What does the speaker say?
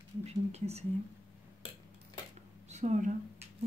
İpimi keseyim. Sonra.